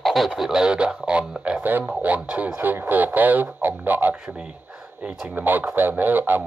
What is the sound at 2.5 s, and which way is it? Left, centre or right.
Speech, right.